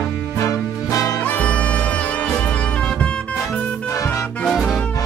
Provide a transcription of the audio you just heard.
(no speech)